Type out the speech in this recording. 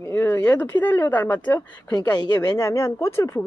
얘도 피델리오 닮았죠? 그러니까 이게 왜냐면 꽃을